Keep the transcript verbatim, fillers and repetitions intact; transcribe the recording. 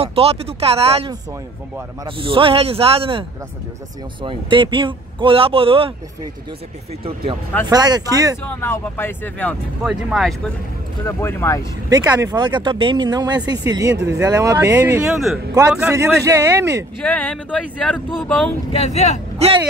Top do caralho. Top, sonho, vambora, maravilhoso. Sonho realizado, né? Graças a Deus, assim é um sonho. Tempinho colaborou. Perfeito, Deus é perfeito todo tempo. Tá Fraga aqui. Sensacional, papai, esse evento. Pô, demais, coisa, coisa boa demais. Vem cá, me fala que a tua B M não é seis cilindros, ela é uma quatro B M cilindros. quatro cilindros G M. G M dois zero turbão, quer ver? E aí,